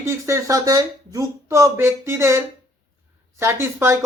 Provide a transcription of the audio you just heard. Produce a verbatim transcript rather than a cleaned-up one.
পলিটিক্সের সাথে যুক্ত ব্যক্তিদের স্যাটিসফাই।